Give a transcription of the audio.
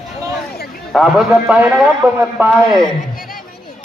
เบิ่งกันไปนะครับเบิ่งกันไป